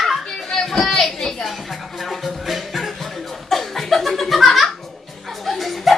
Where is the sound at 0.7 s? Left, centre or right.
Centre.